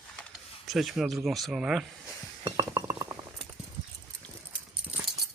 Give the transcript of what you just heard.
Przejdźmy na drugą stronę.